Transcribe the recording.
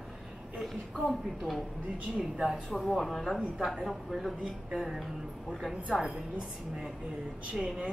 E il compito di Gilda, il suo ruolo nella vita, era quello di organizzare bellissime cene.